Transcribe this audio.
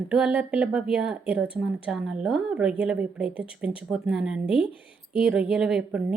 To అల్లరిపిల్ల భవ్య. ఈరోజు మన ఛానల్లో రొయ్యల వేపుడైతే చూపించబోతున్నానండి. ఈ రొయ్యల వేపుడిని